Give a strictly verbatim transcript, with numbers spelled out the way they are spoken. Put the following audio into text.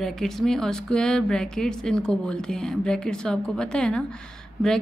Brackets में, और square brackets इनको बोलते हैं। ब्रैकेट्स तो आपको पता है ना। ब्रैकेट।